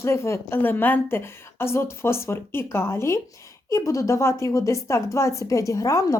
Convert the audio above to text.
Важливі елементи азот, фосфор і калій. І буду давати його десь так 25 грам на